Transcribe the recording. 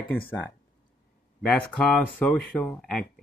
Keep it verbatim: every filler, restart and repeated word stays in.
Inside. That's called social acting.